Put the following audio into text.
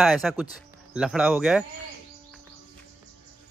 ऐसा कुछ लफड़ा हो गया है।